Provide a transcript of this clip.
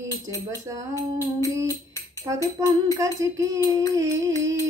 बीच बसाऊंगी पग पंकज की।